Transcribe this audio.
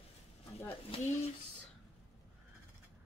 I got these.